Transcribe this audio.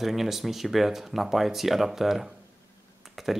Samozřejmě nesmí chybět napájecí adaptér, který